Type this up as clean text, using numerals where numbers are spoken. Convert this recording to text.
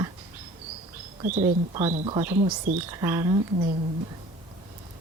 ก็จะเป็นพอ1คอทั้งหมด4ครั้ง 1